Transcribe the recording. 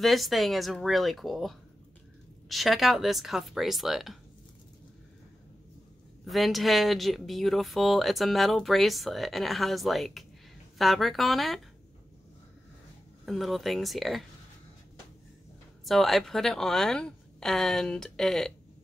This thing is really cool. Check out this cuff bracelet. Vintage, beautiful. It's a metal bracelet and it has like fabric on it and little things here. So I put it on and it